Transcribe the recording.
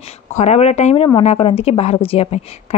ଖରାବେଳ ଟାଇମ୍ରେ ମନା କରନ୍ତି କି ବାହାରକୁ ଯିବା ପାଇଁ।